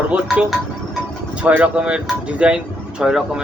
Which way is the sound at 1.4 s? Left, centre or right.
Centre.